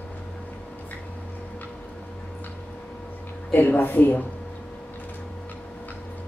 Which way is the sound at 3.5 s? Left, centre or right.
Left.